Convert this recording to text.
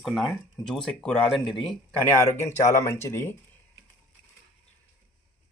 Juice ఎక్కువ రాదండి ఇది, కానీ ఆరోగ్యం చాలా మంచిది.